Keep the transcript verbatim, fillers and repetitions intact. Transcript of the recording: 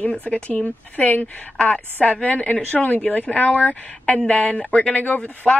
It's like a team thing at seven, and it should only be like an hour, and then we're gonna go over the